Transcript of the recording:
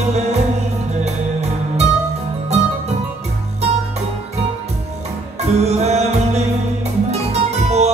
Bên thềm. Từ em đi.